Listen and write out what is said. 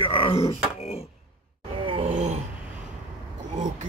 Yes. Oh. Oh.